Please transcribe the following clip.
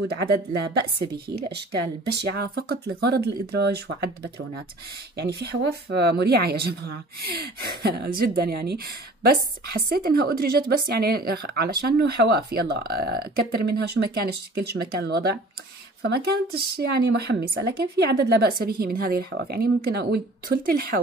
عدد لا بأس به لأشكال بشعة فقط لغرض الإدراج وعد باترونات. يعني في حواف مريعة يا جماعة جدا يعني، بس حسيت إنها أدرجت بس يعني علشان حواف، يلا كتر منها شو ما كان الشكل شو ما كان الوضع، فما كانتش يعني محمسة. لكن في عدد لا بأس به من هذه الحواف، يعني ممكن أقول ثلث الحواف.